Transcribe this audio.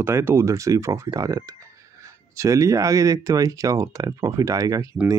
होता है तो उधर से ही प्रॉफिट आ जाता है। चलिए आगे देखते हैं भाई क्या होता है, प्रॉफिट आएगा कि नहीं।